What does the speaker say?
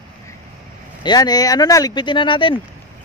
Ayan, eh ano na, ligpitin na natin.